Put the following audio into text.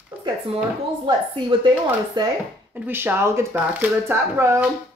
Let's get some oracles. Let's see what they want to say. And we shall get back to the tarot.